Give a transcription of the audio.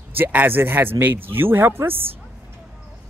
As it has made you helpless?